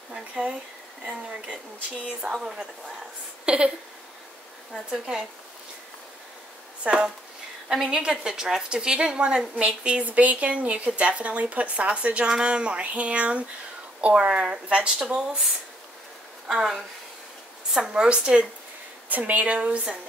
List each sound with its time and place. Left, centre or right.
0.1 s speech: right
2.0 s a woman's voice: centre
4.8 s a woman's voice: centre
6.8 s speech: centre
7.7 s a woman's voice: centre
8.0 s a woman's voice: centre
15.1 s a woman's voice: centre
18.0 s speech: right
19.0 s speech: right